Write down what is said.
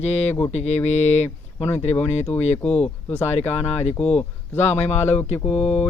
जे गोटी केवे. म्हणून त्रिभुवनी तू एको, तू सारिका ना अधिको, तुझा महिमा लौकिको.